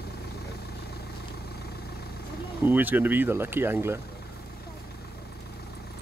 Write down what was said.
Who is going to be the lucky angler?